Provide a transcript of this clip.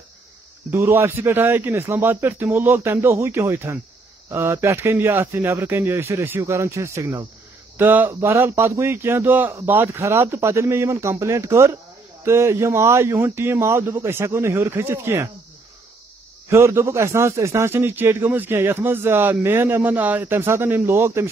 ڈوٗرو آفسہٕ پٮ۪ٹھ آیہِ کِنہٕ اسلام آباد پٮ۪ٹھ، تِمو لوگ تَمہِ دۄہ ہُہ کیٛاہ ہوتھن پٮ۪ٹھ کَنۍ یہِ اَتھ نٮ۪برٕ کَنۍ یُس یہِ رِسیٖو کران چھِ سِگنل۔ تہٕ بہرحال پَتہٕ گوٚو یہِ کینٛہہ دۄہ بعد خراب، تہٕ پَتہٕ ییٚلہِ مےٚ یِمن کمپلینٹ کٔر تہٕ یِم آے، یِہُنٛد ٹیٖم آو، دوٚپُکھ أسۍ ہٮ۪کو نہٕ ہیوٚر کھٔسِتھ کینٛہہ۔ ہیوٚر دوٚپُکھ اَسہِ نہ حظ چھِنہٕ یہِ چیٚٹۍ گٔمٕژ کینٛہہ۔ یَتھ منٛز مین یِمن تَمہِ ساتہٕ أمۍ لوگ تٔمِس۔